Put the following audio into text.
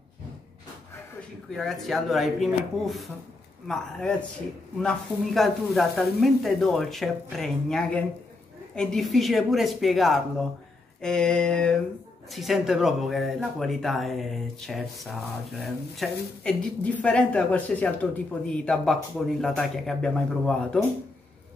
Eccoci qui ragazzi, allora i primi puff, ma ragazzi, una affumicatura talmente dolce e pregna che è difficile pure spiegarlo. Si sente proprio che la qualità è eccelsa, cioè è differente da qualsiasi altro tipo di tabacco con il Latakia che abbia mai provato.